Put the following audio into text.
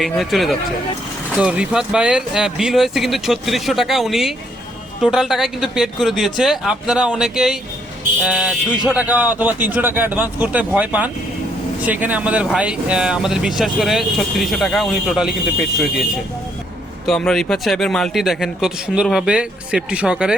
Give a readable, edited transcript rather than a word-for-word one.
হয়ে চলে যাচ্ছে। তো রিফাত ভাইয়ের বিল হয়েছে কিন্তু 3600 টাকা, উনি টোটাল টাকায় কিন্তু পেড করে দিয়েছে। আপনারা অনেকেই 200 টাকা অথবা 300 টাকা অ্যাডভান্স করতে ভয় পান, সেখানে আমাদের ভাই আমাদের বিশ্বাস করে 3600 টাকা উনি টোটালি কিন্তু পেড করে দিয়েছে। তো আমরা রিফাত সাহেবের মালটি দেখেন কত সুন্দরভাবে সেফটি সহকারে।